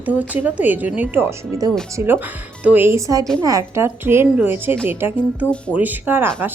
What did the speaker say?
হচ্ছিলো, তো এই জন্য একটু অসুবিধা হচ্ছিলো। তো এই সাইডে না একটা ট্রেন রয়েছে, যেটা কিন্তু পরিষ্কার আকাশ।